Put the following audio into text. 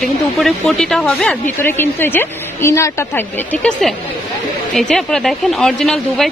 কিন্তু উপরে কোটিটা হবে আর ভিতরে কিন্তু এই যে ইনারটা থাকবে, ঠিক আছে? এই যে আপনারা দেখেন অরিজিনাল দুবাই।